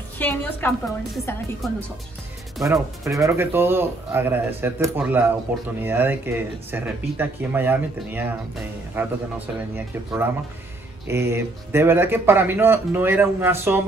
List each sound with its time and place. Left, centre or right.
0.2 s a woman's voice: centre
2.6 s speech: centre